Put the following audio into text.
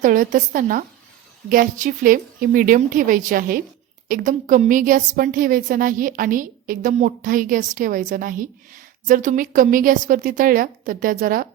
तळत असताना गॅसची फ्लेम ही मीडियम ठेवायची आहे. एकदम कमी गॅस पण ठेवायचा नाही आणि एकदम मोठाही गॅस ठेवायचा नाही. जर तुम्ही कमी गॅसवरती तळल्या तर त्या जरा